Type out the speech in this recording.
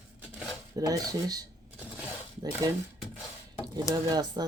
প্রায় শেষ। দেখেন এভাবে আস্তে।